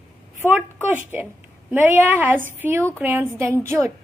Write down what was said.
Fourth question. Maria has few crayons than Jude.